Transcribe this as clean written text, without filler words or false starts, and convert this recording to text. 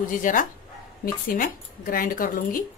सूजी जरा मिक्सी में ग्राइंड कर लूंगी।